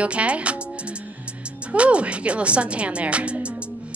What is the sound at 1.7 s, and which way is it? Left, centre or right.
Speech, right.